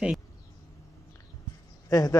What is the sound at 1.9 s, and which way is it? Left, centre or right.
Speech, left.